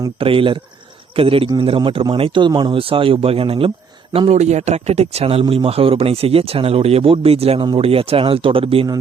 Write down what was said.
Trailer, கதிரடிக்கும் இயந்திரம் மற்றும் அனைத்து விதமான விவசாய உபகரணங்களும் நம்மளுடைய Tractor Tech channel மூலியமாக விற்பனை செய்ய சேனலுடைய போர்ட் பேஜில் நம்மளுடைய சேனல் தொடர்பு எண்.